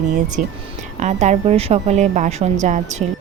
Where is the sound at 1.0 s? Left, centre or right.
Right.